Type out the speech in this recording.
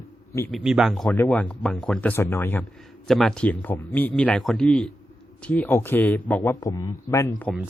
มีบางคนเรียกว่าบางคนแต่ส่วนน้อยครับ จะมาเถียงผมมีหลายคนที่โอเค บอกว่าผมแม่นผม